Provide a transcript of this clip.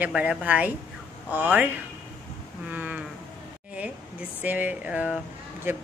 बड़ा भाई और है जिससे जब।